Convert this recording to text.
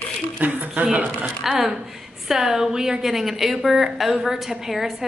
He's cute. So we are getting an Uber over to Paris.